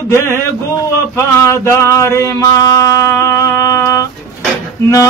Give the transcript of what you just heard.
دے گو وفادار ما۔ نہ۔